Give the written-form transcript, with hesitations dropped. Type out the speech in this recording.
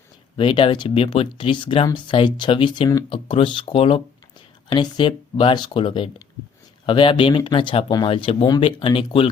Weight આવે છે 2.30 ગ્રામ, size 26 mm across સ્કોલોપ અને શેપ 12 સ્કોલોપેડ. હવે આ બે મિન્ટમાં છાપવામાં આવેલ છે, બોમ્બે અને.